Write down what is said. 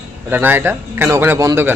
ওটা না, এটা কেন ওখানে বন্ধ কেন?